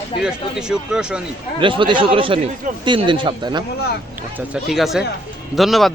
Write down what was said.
বৃহস্পতি, শুক্র, শনি। বৃহস্পতি, শুক্র, শনি, 3 দিন সপ্তাহে না? আচ্ছা আচ্ছা, ঠিক আছে, ধন্যবাদ।